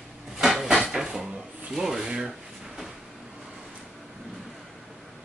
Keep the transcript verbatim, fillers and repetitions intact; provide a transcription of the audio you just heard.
A lot of stuff on the floor here.